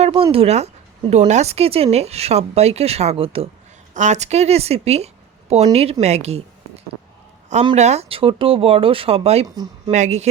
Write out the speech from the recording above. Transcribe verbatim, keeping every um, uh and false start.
বন্ধুরা, ডোনাস কিচেনে সবাইকে স্বাগত। আজকের রেসিপি পনির ম্যাগি। আমরা ছোট বড় সবাই ম্যাগি।